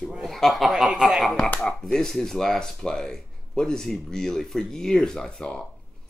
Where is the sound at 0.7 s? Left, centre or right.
Centre.